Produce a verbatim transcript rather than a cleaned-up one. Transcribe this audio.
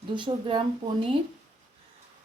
দুশো গ্রাম পনির।